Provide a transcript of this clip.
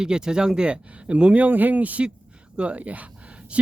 저장대 무명행식.